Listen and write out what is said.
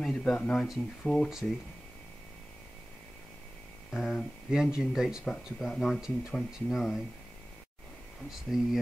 Made about 1940. The engine dates back to about 1929. It's the